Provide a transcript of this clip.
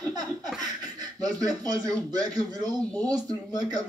Nós temos que fazer o Beckham virou um monstro na cabeça.